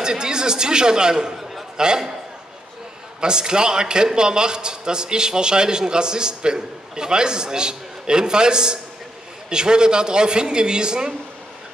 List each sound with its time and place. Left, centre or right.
0.0 s chatter: right
1.8 s a man's voice: right
3.2 s a man's voice: right